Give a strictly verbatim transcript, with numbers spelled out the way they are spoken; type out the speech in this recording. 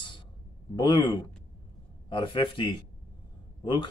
Blue out of fifty. Luke.